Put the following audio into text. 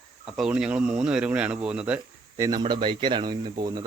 അപ്പോൾ അതുകൊണ്ട് ഞങ്ങൾ 3 പേരും കൂടിയാണ് പോകുന്നത്. നമ്മുടെ ബൈക്കിലാണ് ഇന്ന് പോകുന്നത്.